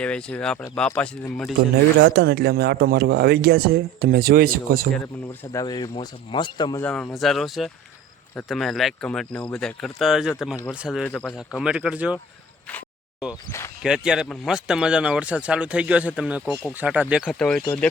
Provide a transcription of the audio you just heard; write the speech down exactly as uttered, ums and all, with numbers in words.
આવે છે આપણે બાપા સીધી મળી તો નવીરા હતા ને એટલે અમે આટો મારવા આવી ગયા છે. તમે જોઈ શકો છો. અત્યારે પણ વરસાદ આવે એવી મોસમ, મસ્ત મજાનો નજારો છે. તો તમે લાઈક, કમેન્ટ ને એવું બધા કરતા રહેજો. તમારે વરસાદ હોય તો પાછા કમેન્ટ કરજો કે અત્યારે પણ મસ્ત મજાનો વરસાદ ચાલુ થઈ ગયો છે. તમને કોક કોક છાંટા દેખાતા હોય તો.